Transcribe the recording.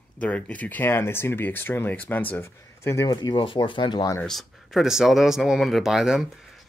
They're, if you can, they seem to be extremely expensive. Same thing with Evo 4 fender liners. Tried to sell those, no one wanted to buy them.